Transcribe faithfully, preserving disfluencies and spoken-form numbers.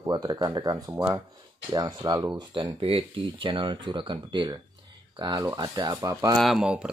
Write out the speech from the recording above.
Buat rekan-rekan semua yang selalu standby di channel Juragan Bedil. Kalau ada apa-apa mau.